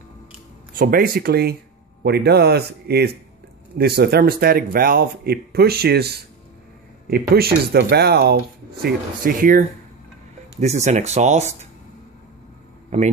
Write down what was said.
So basically, what it does is this thermostatic valve, it pushes the valve. See here? This is an exhaust.